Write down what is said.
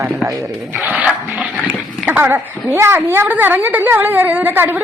കയറി അവിടെ. നീ അവിടെ നിന്ന് ഇറങ്ങിയിട്ടില്ലേ അവള് കയറിയത്? പിന്നെ കടിപിടി.